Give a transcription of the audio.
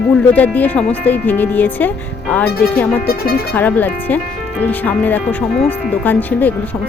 Bulldozer দিয়ে সমস্তই ভেঙে দিয়েছে। আর দেখে আমার তো খুবই খারাপ লাগছে। এই সামনে দেখো সমস্ত দোকান ছিল, এগুলো সমস্ত।